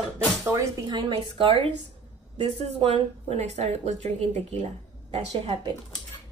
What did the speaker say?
The stories behind my scars. This is one when I started was drinking tequila. That shit happened.